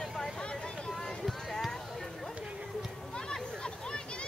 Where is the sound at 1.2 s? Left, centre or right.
Centre.